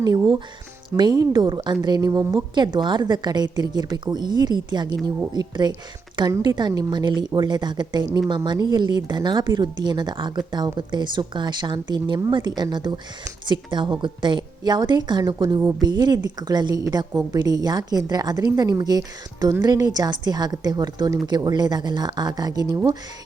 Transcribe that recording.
ನೀವು main door ಅಂದರೆ ನೀವು ಮುಖ್ಯ ದ್ವಾರದ ಕಡೆ ತಿರುಗಿರಬೇಕು. ಈ ರೀತಿಯಾಗಿ ನೀವು ಇಟ್ಟರೆ ಖಂಡಿತ ನಿಮ್ಮ ಮನೇಲಿ ಒಳ್ಳೆಯದಾಗುತ್ತೆ. ನಿಮ್ಮ ಮನೆಯಲ್ಲಿ ಧನಾಭಿವೃದ್ಧಿ ಅನ್ನೋದು ಆಗುತ್ತಾ ಹೋಗುತ್ತೆ. ಸುಖ, ಶಾಂತಿ, ನೆಮ್ಮದಿ ಅನ್ನೋದು ಸಿಗ್ತಾ ಹೋಗುತ್ತೆ. ಯಾವುದೇ ಕಾರಣಕ್ಕೂ ನೀವು ಬೇರೆ ದಿಕ್ಕುಗಳಲ್ಲಿ ಇಡಕ್ಕೆ ಹೋಗಬೇಡಿ. ಯಾಕೆ ಅಂದರೆ ಅದರಿಂದ ನಿಮಗೆ ತೊಂದರೆನೇ ಜಾಸ್ತಿ ಆಗುತ್ತೆ ಹೊರತು ನಿಮಗೆ ಒಳ್ಳೆಯದಾಗಲ್ಲ. ಹಾಗಾಗಿ ನೀವು